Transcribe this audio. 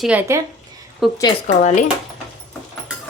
మంచిగా అయితే కుక్ చేసుకోవాలి.